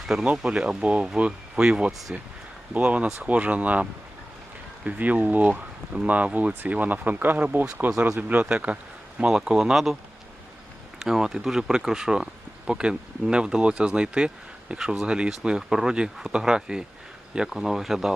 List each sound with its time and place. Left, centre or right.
0.1 s speech: centre
11.0 s speech: centre
14.8 s speech: centre
15.0 s speech: centre